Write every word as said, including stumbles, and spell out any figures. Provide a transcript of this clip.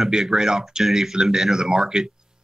To be a great opportunity for them to enter the market.